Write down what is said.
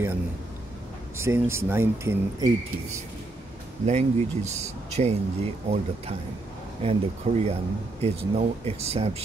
Since 1980s. Languages change all the time, and Korean is no exception.